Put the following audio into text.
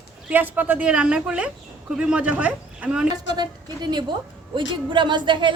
পেঁয়াজ পাতা দিয়ে রান্না করলে খুবই মজা হয়। আমি অনেক পাতা কেটে নেব। ওই যে গুঁড়া মাছ দেখাইলাম।